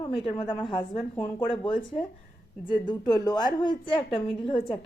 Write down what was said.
মিনিটের মধ্যে আমার হাজব্যান্ড ফোন করে বলছে যে দুটো লোয়ার হয়েছে, একটা মিডিল হয়েছে, একটা।